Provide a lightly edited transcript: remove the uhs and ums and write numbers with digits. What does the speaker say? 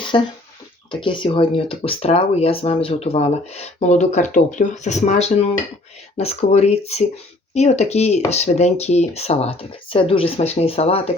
Все. Таке сьогодні таку страву я з вами зготувала. Молоду картоплю засмажену на сковорідці і отакий швиденький салатик. Це дуже смачний салатик.